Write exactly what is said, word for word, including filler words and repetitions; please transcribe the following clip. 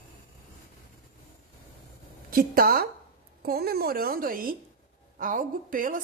Que tá comemorando aí algo pela